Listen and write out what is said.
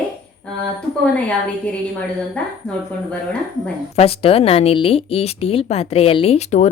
ತುಪ್ಪವನ್ನು ಯಾವ ರೀತಿ ರೆಡಿ ಮಾಡೋದು ಅಂತ ನೋಡ್ಕೊಂಡು ಬರೋಣ ಬನ್ನಿ. ಫಸ್ಟ್ ನಾನಿಲ್ಲಿ ಈ ಸ್ಟೀಲ್ ಪಾತ್ರೆಯಲ್ಲಿ ಸ್ಟೋರ್.